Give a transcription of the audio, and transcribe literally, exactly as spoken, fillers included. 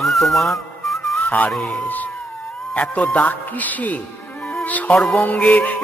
তোমার হারেশ। এত দাগ কিসে? সর্বঙ্গে।